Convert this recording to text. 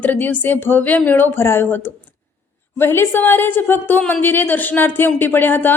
દિવસે ભવ્ય મેળો ભરાયો હતો. વહેલી સવારે જ ભક્તો મંદિરે દર્શનાર્થે ઉમટી પડ્યા હતા.